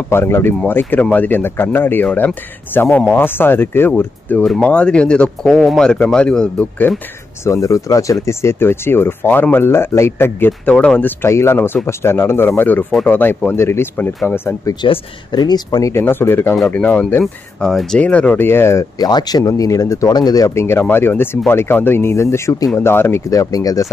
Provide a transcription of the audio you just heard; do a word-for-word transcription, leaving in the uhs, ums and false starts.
பாருங்களேன், அப்படி முறைக்கிற மாதிரி அந்த கண்ணாடியோட செம மாசாக இருக்குது. ஒரு ஒரு மாதிரி வந்து ஏதோ கோவமாக இருக்கிற மாதிரி ஒரு லுக்கு. ஸோ அந்த ருத்ராட்சலத்தையும் சேர்த்து வச்சு ஒரு ஃபார்மலில் லைட்டாக கெத்தோட வந்து ஸ்டைலாக நம்ம சூப்பர் ஸ்டார் நடந்து வர மாதிரி ஒரு ஃபோட்டோ தான் இப்போ வந்து ரிலீஸ் பண்ணியிருக்காங்க Sun pictures. Release பண்ணிட்டு என்ன சொல்லியிருக்காங்க அப்படின்னா வந்து ஜெயிலருடைய ஆக்ஷன் வந்து இன்னிலேருந்து தொடங்குது அப்படிங்கிற மாதிரி வந்து சிம்பாலிக்காக வந்து இன்னிலேருந்து ஷூட்டிங் வந்து ஆரம்பிக்குது அப்படிங்கிறத.